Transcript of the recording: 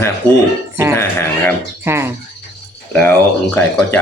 5 คู่ 15 หางนะครับ ค่ะ แล้วลุงไข่ก็จะ